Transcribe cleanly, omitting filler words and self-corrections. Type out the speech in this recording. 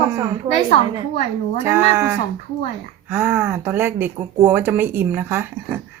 สองถ้วย ได้สองถ้วย หนูว่าได้มากกว่าสองถ้วยอ่ะ ตอนแรกเด็กกลัวว่าจะไม่อิ่มนะคะ